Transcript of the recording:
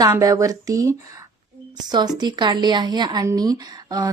तांब्यावरती स्वस्तिक काढले आहे आणि.